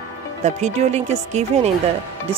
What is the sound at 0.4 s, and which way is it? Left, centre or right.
Speech, right.